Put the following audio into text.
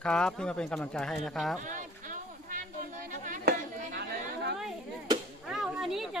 ครับที่มาเป็นกำลังใจให้นะครับ เอาทานก่อนเลยนะคะทานเลยนะคะ อ้าวอันนี้จะ